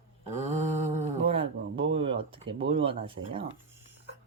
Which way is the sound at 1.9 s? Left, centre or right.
Centre.